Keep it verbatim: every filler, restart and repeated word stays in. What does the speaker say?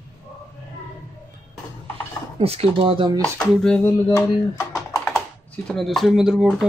उसके बाद हम ये स्क्रू ड्राइवर लगा रहे हैं। इसी तरह दूसरे मदरबोर्ड का।